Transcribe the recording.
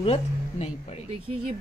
नहीं पड़ेगी। देखिए ये।